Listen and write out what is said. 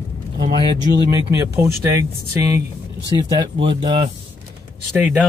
I had Julie make me a poached egg to see if that would stay down.